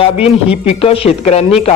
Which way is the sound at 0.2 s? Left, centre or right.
Centre.